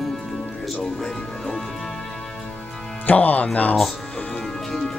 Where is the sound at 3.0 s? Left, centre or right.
Left.